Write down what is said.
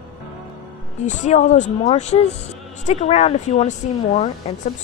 Do you see all those marshes? Stick around if you want to see more and subscribe.